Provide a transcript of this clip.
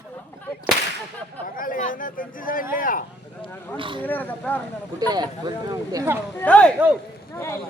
பகால எதனா தெரிஞ்சுதா இல்லையா? டேய்.